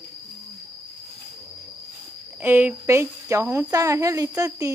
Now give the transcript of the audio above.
Ê bé cho không sao là hết lý tơ.